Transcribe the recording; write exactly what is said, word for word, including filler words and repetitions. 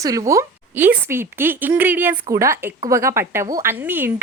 సులువు. ఈ స్వీట్కి ఇంగ్రీడియంట్స్ కూడా ఎక్కువగా పట్టవు, అన్ని.